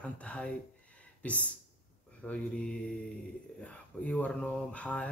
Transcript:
Tahay bis. Wuxuu yidhi, "Ii warno, maxaa?"